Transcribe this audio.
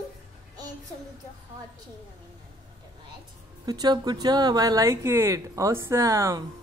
And some little heart thing. I don't know. Good job, good job. I like it. Awesome.